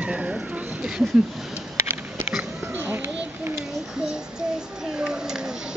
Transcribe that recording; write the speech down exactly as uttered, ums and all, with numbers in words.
It's my sister's turn.